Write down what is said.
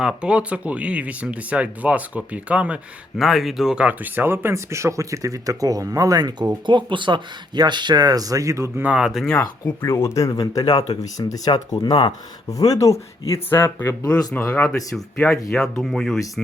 Процику і 82 з копійками на відеокарточці. Але, в принципі, що хотіти від такого маленького корпуса. Я ще заїду на днях, куплю один вентилятор 80 на видув, і це приблизно градусів 5, я думаю,